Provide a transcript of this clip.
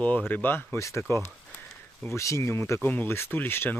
Гриба, ось такого в осінньому такому листу ліщиному.